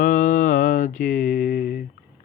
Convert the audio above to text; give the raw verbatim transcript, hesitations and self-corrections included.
বাজে।